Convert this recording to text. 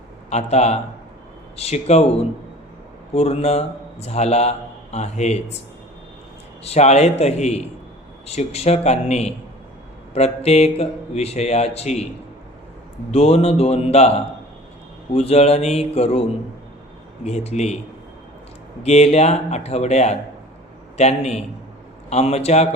आता शिकवून पूर्ण झाला आहेच. शाळेतही शिक्षकांनी प्रत्येक विषयाची दोन दोनदा उजळणी करून घेतली. गेल्या आठवड्यात त्यांनी आमच्या.